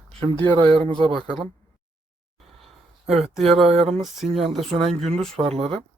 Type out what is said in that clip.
Şimdi diğer ayarımıza bakalım. Evet, diğer ayarımız sinyalde sönen gündüz farları.